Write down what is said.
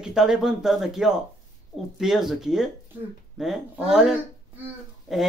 Aqui tá levantando aqui, ó, o peso aqui, né? Olha.